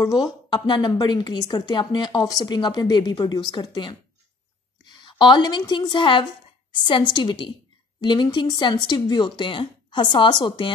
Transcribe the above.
वो अपना number increase करते हैं, अपने ऑफ स्प्रिंग, अपने बेबी प्रोड्यूस करते हैं। All living things have sensitivity. Living things sensitive भी होते हैं, हसास होते हैं।